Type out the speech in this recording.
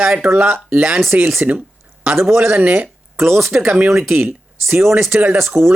ആയിട്ടുള്ള ലാൻഡ് സെയിൽസിനും അതുപോലെ തന്നെ ക്ലോസ്ഡ് കമ്മ്യൂണിറ്റിയിൽ സിയോണിസ്റ്റുകളുടെ സ്കൂളുകൾ.